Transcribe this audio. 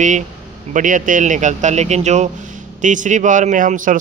भी बढ़िया तेल निकलता है। लेकिन जो तीसरी बार में हम